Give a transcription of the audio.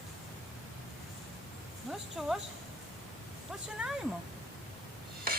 Ну що ж, починаємо.